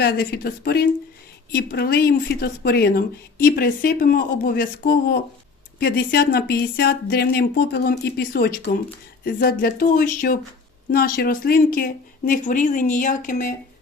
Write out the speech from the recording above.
Фітоспорин і пролиємо фітоспорином. І присипемо обов'язково 50 на 50 дрібним попелом і пісочком, для того, щоб наші рослинки не хворіли ніякими.